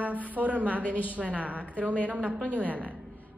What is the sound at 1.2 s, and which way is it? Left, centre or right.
A woman's voice, right.